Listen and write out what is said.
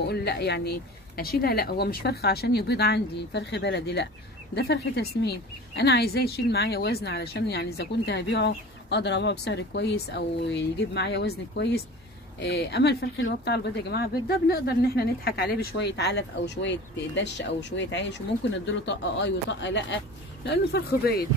وأقول لا يعني اشيلها، لا هو مش فرخ عشان يبيض عندي، فرخ بلدي، لا ده فرخ تسمين. أنا عايزاه يشيل معايا وزن علشان يعني إذا كنت هبيعه أقدر ابيعه بسعر كويس أو يجيب معايا وزن كويس. اما الفرخ اللي هو بتاع البيض يا جماعة، ده بنقدر ان إحنا نضحك عليه بشوية علف أو شوية دش أو شوية عيش، وممكن نديله طقه اي وطقه لا، لأنه فرخ بيض.